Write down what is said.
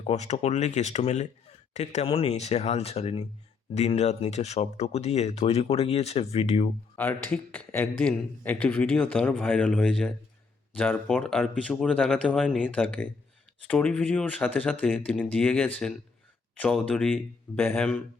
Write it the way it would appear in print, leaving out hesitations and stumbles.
কষ্ট করলেই কেষ্ট মেলে, ঠিক তেমনই সে হাল ছাড়েনি। দিনরাত নিচের সবটুকু দিয়ে তৈরি করে গিয়েছে ভিডিও। আর ঠিক একদিন একটি ভিডিও তার ভাইরাল হয়ে যায়, যার পর আর পিছু করে তাকাতে হয়নি তাকে। স্টোরি ভিডিওর সাথে সাথে তিনি দিয়ে গেছেন চৌধুরী, বেহেম।